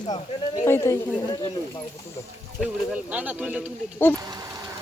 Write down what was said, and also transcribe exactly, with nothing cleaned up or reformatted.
ওই তো এখানে।